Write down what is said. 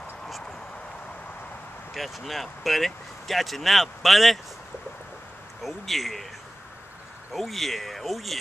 Got you now, buddy. Got you now, buddy. Oh yeah. Oh yeah. Oh yeah.